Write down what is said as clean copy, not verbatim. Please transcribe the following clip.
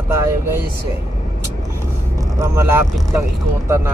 Tayo guys eh. Para malapit lang ikutan.